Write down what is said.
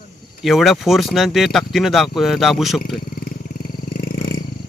एवढ्या फोर्सनं ते ताकदीनं दाबू शकतोय.